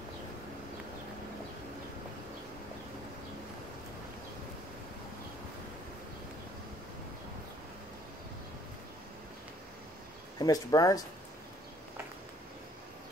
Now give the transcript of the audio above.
Hey, Mr. Burns.